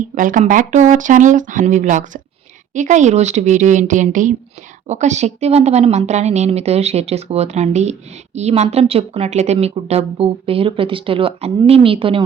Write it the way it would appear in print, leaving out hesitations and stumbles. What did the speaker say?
Welcome back to our channel Hanvi vlogs. ఇక ఈరోజు video ఏంటి అంటే ఒక శక్తివంతమైన మంత్రాన్ని నేను మీతో షేర్ చేసుకోబోతున్నాను అండి. ఈ మంత్రం చెప్పుకున్నట్లయితే మీకు డబ్బు, పేరు ప్రతిష్టలు అన్నీ మీతోనే.